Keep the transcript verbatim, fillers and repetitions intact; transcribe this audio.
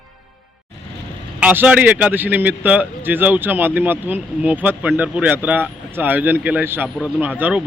आषाढी एकादशीनिमित्त जिजाऊच्या माध्यमातून मोफत पंढरपूर यात्राचं आयोजन केलं आहे. शहापुरातून हजारो.